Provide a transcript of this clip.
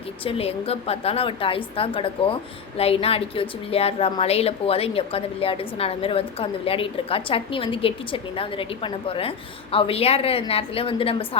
கிச்சனில் எங்கே பார்த்தாலும் அவள் டாய்ஸ் தான் கிடக்கும். லைனாக அடுக்கி வச்சு விளையாடுறா. மலையில் போகாத, இங்கே உட்காந்து விளையாடுன்னு சொன்ன அந்த மாதிரி வந்து உட்காந்து விளையாடிட்டு இருக்கா. சட்னி வந்து கெட்டி சட்னி தான் வந்து ரெடி பண்ண போகிறேன். அவள் விளையாடுற நேரத்தில் வந்து நம்ம.